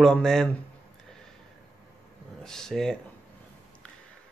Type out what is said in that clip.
On then. That's it.